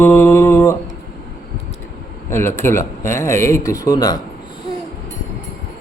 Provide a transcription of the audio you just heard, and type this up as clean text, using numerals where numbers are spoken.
খেলো। হ্যাঁ, এই তো সোনা।